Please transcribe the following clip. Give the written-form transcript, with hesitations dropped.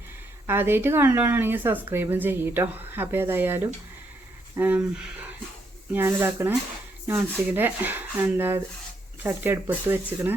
ആദ്യമായിട്ട് കാണുകയാണെങ്കിൽ സബ്സ്ക്രൈബും ചെയ്യട്ടോ. അപ്പോൾ ഏതായാലും ഞാനിതാക്കണ നോൺ സ്റ്റിക്കിന്റെ എന്താ ചട്ടി അടുപ്പത്ത് വെച്ചിക്കണ്.